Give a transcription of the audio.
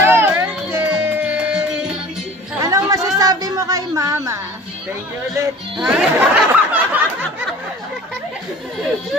Birthday! Anong masasabi mo kay Mama? Thank you ulit.